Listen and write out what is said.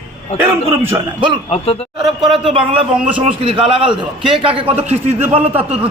এরকম কোনো বিষয় না। বলুন। দোষারোপ করা তো বাংলা বঙ্গ সংস্কৃতি, গালাগাল দেওয়া, কে কাকে কত খিস্তি দিতে পারলো তার তো।